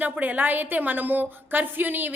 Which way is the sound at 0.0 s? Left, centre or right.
Right.